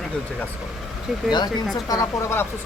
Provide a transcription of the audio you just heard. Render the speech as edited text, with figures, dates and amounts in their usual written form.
সিকোয়েন্সের কাজ করা। যারা কিনছেন তারা পরে আবার আফসোস।